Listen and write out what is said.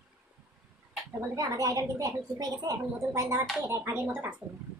তো বন্ধুরা, আমাদের আয়রন কিন্তু এখন ঠিক হয়ে গেছে। এখন নতুন কয়েল দেওয়াতে এটা আগের মতো কাজ করবে।